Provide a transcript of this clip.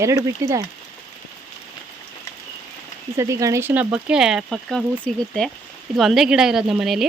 ಎರಡು ಬಿಟ್ಟಿದೆ. ಈ ಸತಿ ಗಣೇಶನ ಹಬ್ಬಕ್ಕೆ ಪಕ್ಕ ಹೂ ಸಿಗುತ್ತೆ. ಇದು ಒಂದೇ ಗಿಡ ಇರೋದು ನಮ್ಮ ಮನೇಲಿ.